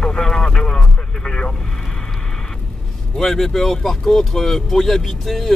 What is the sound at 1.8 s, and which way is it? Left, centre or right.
Vehicle, centre.